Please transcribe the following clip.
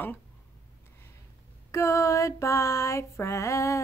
Goodbye, friend.